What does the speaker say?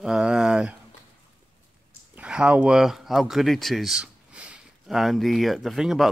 how good it is. And the thing about